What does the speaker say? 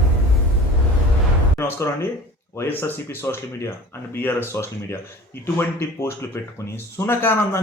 నమస్కారం అండి. YSRCP social media and BRS social media ఇటువంటి పోస్టులు పెట్టుకుని సునకానందం.